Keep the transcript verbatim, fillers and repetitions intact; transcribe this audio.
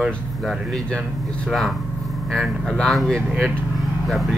The religion Islam, and along with it the